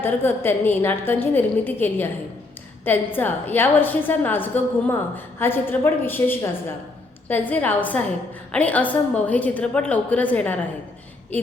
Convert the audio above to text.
अंतर्गत त्यांनी नाटकांची निर्मिती केली आहे. त्यांचा यावर्षीचा नाच गं घुमा हा चित्रपट विशेष गाजला. त्यांचे रावसाहेब आणि असंभव हे चित्रपट लवकरच येणार आहेत.